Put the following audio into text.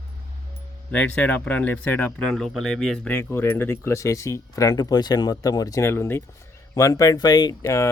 Right side apron, left side apron, లోపల ABS brake, రెండు దిక్కుల చేసి, ఫ్రంట్ పొజిషన్ మొత్తం ఒరిజినల్ ఉంది. 1.5.